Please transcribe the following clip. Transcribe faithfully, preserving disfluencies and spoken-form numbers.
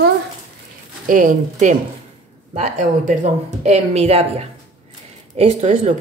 En Temu, ¿vale? Oh, perdón, en Miravia. Esto es lo que